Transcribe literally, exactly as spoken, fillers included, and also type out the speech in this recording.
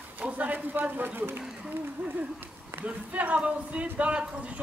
On s'arrête pas, tu vois, de, de le faire avancer dans la transition.